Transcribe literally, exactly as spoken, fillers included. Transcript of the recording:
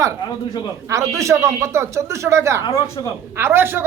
আরো দুইশো কম। আরো দুইশো কম, কত? চোদ্দশো টাকা। আরো একশো কম। আরো একশো।